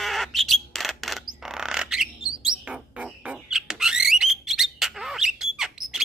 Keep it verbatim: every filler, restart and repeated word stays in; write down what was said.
(no speech)